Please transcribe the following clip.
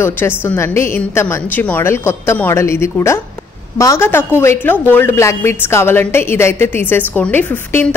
వచ్చేస్తుందండి. ఇంత మంచి మోడల్, కొత్త మోడల్ ఇది కూడా. బాగా తక్కువ వెయిట్లో gold black beads కావాలంటే ఇదైతే తీసేసుకోండి. 15.